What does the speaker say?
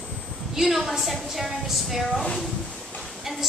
You know my secretary, Miss Sparrow, and the